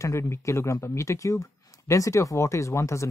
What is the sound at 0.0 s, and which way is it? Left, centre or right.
Speech, left.